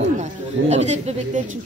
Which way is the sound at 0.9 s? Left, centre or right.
Right.